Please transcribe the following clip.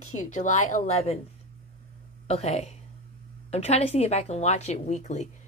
Cute, July 11th. Okay. I'm trying to see if I can watch it weekly.